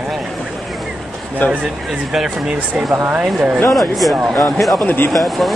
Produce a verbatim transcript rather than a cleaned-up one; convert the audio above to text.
Now, is it is it better for me to stay behind or? No, no, you're good. Um, hit up on the D-pad for me.